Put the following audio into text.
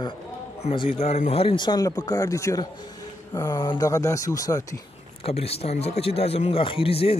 مزیدار. نو هر انسان له پکار دي چې دغه داسې وساتي قبرستان، ځکه چې دا زمونږ اخیری ځای.